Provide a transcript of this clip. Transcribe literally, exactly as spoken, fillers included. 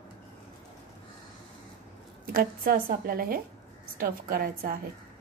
गच्च असं आपल्याला हे स्टफ करायचं आहे.